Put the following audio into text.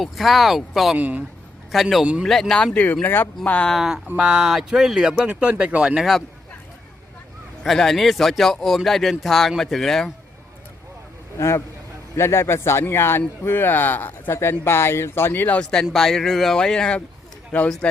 ข้าวกล่องขนมและน้ำดื่มนะครับ มาช่วยเหลือเบื้องต้นไปก่อนนะครับ ขณะนี้สจโอมได้เดินทางมาถึงแล้ว นะครับและได้ประสานงานเพื่อ standby ตอนนี้เรา standby เรือไว้นะครับ เรา